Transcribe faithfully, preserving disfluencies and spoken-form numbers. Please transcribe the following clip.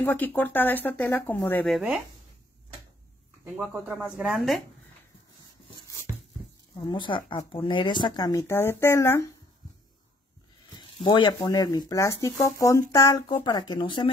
Tengo aquí cortada esta tela como de bebé. Tengo acá otra más grande. Vamos a, a poner esa camita de tela. Voy a poner mi plástico con talco para que no se me